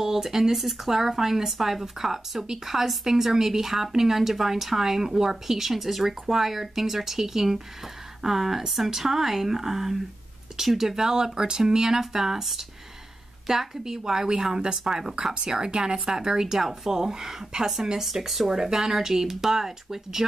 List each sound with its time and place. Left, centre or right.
0.0 s a woman's voice: centre
18.0 s speech: centre
18.5 s a woman's voice: centre